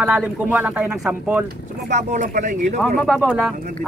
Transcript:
Malalim, kumuha lang tayo ng sample. So mababaw lang pala yung ilog. Oh, mababaw lang.